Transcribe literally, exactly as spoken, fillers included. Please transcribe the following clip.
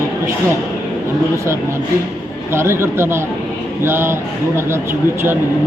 प्रश्न अंदोरे साहेब मांडतील. कार्यकर्त्यांना या दोन हजार चोवीसच्या निवडणूक.